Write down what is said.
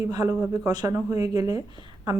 ভালোভাবে কষানো হয়ে গেলে আমি